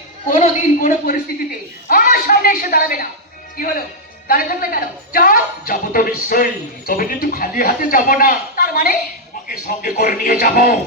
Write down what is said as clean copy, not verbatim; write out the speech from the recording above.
কোনোদিন কোনো পরিস্থিতিতে আমার সামনে এসে দাঁড়াবে না। কি হলো, দাঁড়িয়ে থাকলে কেন? যাও। যাবো তো নিশ্চয়ই, তবে কিন্তু খালি হাতে যাব না। তার মানে? তোমাকে সঙ্গে করে নিয়ে যাব।